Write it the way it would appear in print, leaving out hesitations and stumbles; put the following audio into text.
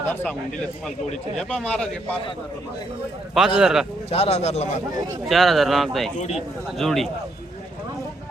हजार सांगून दिले तुम्हाला जोडीचे. हे पहा महाराज, हे 5,000ला. 5,000ला? 4,000ला मागताय. 4,000ला मागताय. जोडी. जोडी.